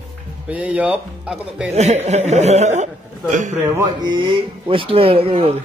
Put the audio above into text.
Piye Yop? Aku tok kene. Brewok iki. Wis kene.